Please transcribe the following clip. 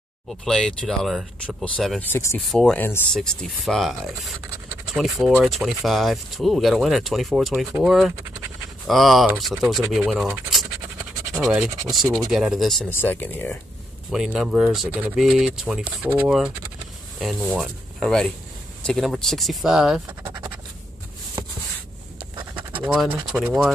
We'll play $2 777, 64 and 65. 24, 25. Ooh, we got a winner. 24, 24. Oh, so that was going to be a win all. Alrighty, we'll see what we get out of this in a second here. Winning numbers are going to be 24 and 1. Alrighty, ticket number 65. 1, 21.